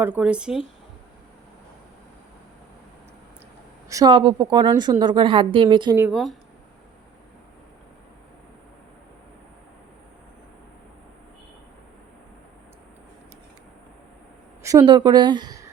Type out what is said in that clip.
করেছি। সব উপকরণ সুন্দর করে হাত দিয়ে মেখে নিব। সুন্দর করে।